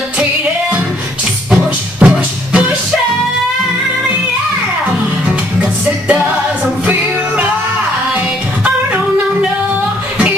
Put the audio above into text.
Hesitating, just push, push, push it, yeah. 'Cause it doesn't feel right. Oh no, no, no.